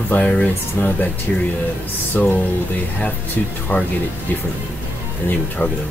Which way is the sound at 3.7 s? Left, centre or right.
Left.